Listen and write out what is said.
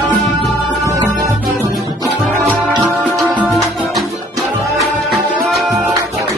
(no speech)